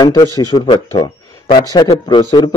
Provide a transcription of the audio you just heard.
শিশুর পথ্য। পাট শাকে প্রচুর।